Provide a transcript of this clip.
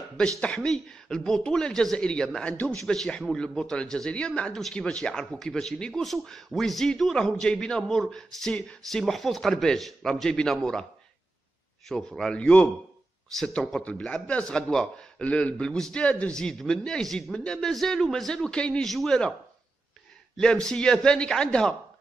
باش تحمي البطولة الجزائرية. ما عندهمش باش يحموا البطولة الجزائرية، ما عندهمش كيفاش يعرفوا كيفاش ينيغوسوا ويزيدوا. راهم جايبينها مور سي محفوظ قرباج، راهم جايبينها موراه. شوف راه اليوم 6 نقط بالعباس، غدوه بالوزداد، يزيد منا يزيد منا، مازالوا كاينين جواره. لامسيه فانيك عندها.